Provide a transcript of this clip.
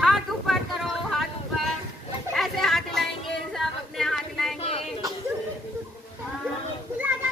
हाथ ऊपर करो, हाथ ऊपर, ऐसे हाथ हिलाएंगे, सब अपने हाथ हिलाएंगे।